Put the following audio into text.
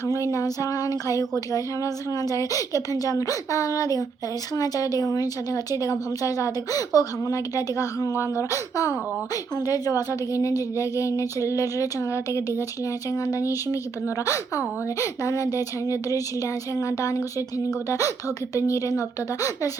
장로인 나는 사랑하는 가이오 곧 네가 사랑하는 자에게 편지하노라. 나는 네가 사랑하는 자의 내용을 자같이 내가 범사에서 되고 강건하기라 네가 간구하노라. 형제들 와서 내게 있는 진리를 증언하되 네가 진리 안에 행한다니 심히 기쁘노라. 나는 내 자녀들을 진리 안에 행한다 하는 것을 듣는 것보다 더 기쁜 일은 없도다.